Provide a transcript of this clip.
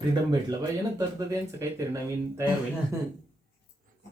Freedom भेटलं पाहिजे ना, तर तर त्यांचं काहीतरी नवीन तयार होईल.